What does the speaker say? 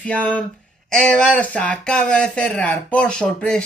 El Barça acaba de cerrar por sorpresa.